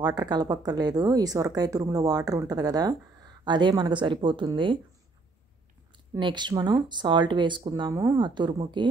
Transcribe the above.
Water కలపక్కర్లేదు. ఈ సొరకాయ తురుములో water ఉంటుంది కదా, అదే మనకు సరిపోతుంది. నెక్స్ట్ మనం సాల్ట్ వేసుకుందాము ఆ తురుముకి.